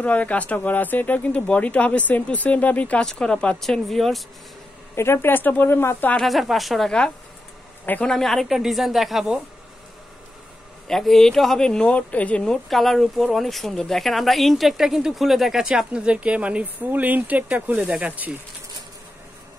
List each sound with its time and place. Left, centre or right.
0.0 s speech: left
3.1 s speech: centre
3.6 s speech: centre
4.9 s a woman's voice: left
5.7 s speech: left
6.2 s speech: centre
8.0 s speech: centre
8.5 s speech: centre
10.9 s speech: centre
11.9 s speech: left
12.6 s speech: centre; by 18.4 s right